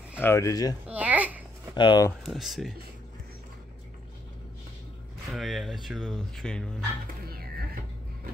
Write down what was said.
Oh, did you? Yeah. Oh, let's see. Oh yeah, that's your little train one. Huh? Yeah.